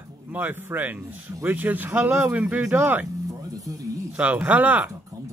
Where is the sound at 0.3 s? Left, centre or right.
Right.